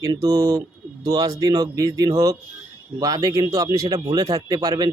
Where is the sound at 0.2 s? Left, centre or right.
Right.